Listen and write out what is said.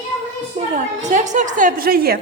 Все, все, все, вже є.